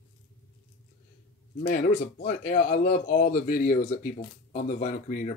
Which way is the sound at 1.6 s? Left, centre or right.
Left.